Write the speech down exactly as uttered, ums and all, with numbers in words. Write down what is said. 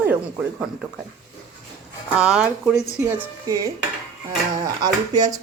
এরকম করে ঘন্ট খাই। আর করেছি আজকে আলু পেঁয়াজ।